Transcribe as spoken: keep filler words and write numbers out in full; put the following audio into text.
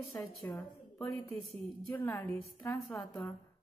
Researcher, politisi, jurnalis, translator.